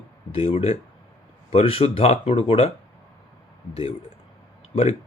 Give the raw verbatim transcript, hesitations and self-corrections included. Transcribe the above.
దేవుడే, పరిశుద్ధాత్ముడు కూడా దేవుడే. మరి.